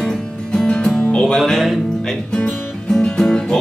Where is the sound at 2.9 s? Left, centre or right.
Centre.